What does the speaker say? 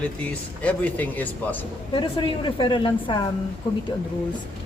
Everything is possible. Pero sir, yung referral lang sa Committee on Rules,